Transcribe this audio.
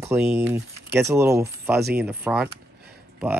Clean. Gets a little fuzzy in the front, but